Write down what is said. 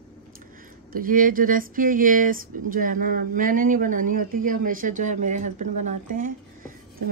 तो ये जो रेसिपी है ये जो है ना मैंने नहीं बनानी होती, ये हमेशा जो है मेरे हस्बैंड बनाते हैं। तो।